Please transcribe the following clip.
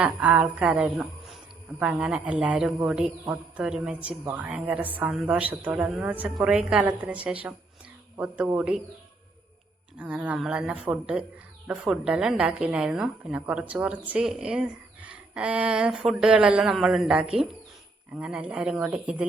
ആൾക്കാരായിരുന്നു. അപ്പം അങ്ങനെ എല്ലാവരും കൂടി ഒത്തൊരുമിച്ച് ഭയങ്കര സന്തോഷത്തോടെ, എന്ന് വെച്ചാൽ കുറേ കാലത്തിന് ശേഷം ഒത്തുകൂടി. അങ്ങനെ നമ്മൾ തന്നെ ഫുഡെല്ലാം ഉണ്ടാക്കിനായിരുന്നു. പിന്നെ കുറച്ച് കുറച്ച് ഫുഡുകളെല്ലാം നമ്മളുണ്ടാക്കി. അങ്ങനെ എല്ലാവരും കൂടി ഇതിൽ.